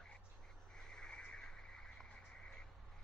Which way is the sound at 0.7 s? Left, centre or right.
Centre.